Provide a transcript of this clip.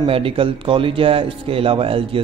Medical college है। इसके अलावा LGS।